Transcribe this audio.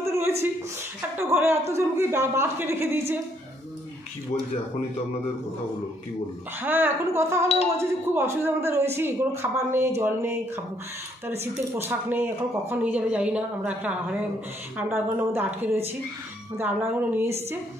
রয়েছি একটা ঘরে এতজনকে আটকে রেখে দিয়েছে। কি বলছে? এখনই তো আপনাদের কথা হলো, কি বললো? হ্যাঁ, এখন কথা হলো, বলছে যে খুব অসুবিধার মধ্যে রয়েছি, কোনো খাবার নেই, জল নেই, খাবো তাহলে শীতের পোশাক নেই, এখন কখন নিয়ে যাবে জানি না। আমরা একটা ঘরে আন্ডারগ্রাউন্ডের মধ্যে আটকে রয়েছি, আমাদের আন্ডারগ্রাউন্ডে নিয়ে এসছে।